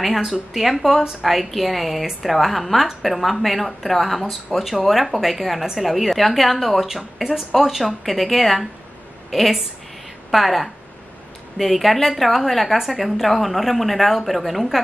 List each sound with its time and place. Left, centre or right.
0.0 s a woman's voice: centre